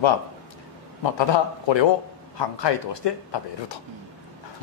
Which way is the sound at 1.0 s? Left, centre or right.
Left.